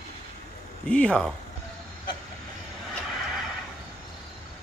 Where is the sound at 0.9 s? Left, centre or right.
Centre.